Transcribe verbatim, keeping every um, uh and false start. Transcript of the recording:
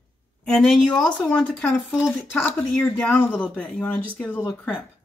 And then you also want to kind of fold the top of the ear down a little bit. You want to just give it a little crimp.